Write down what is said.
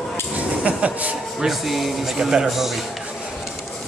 Where's the Make a better movie.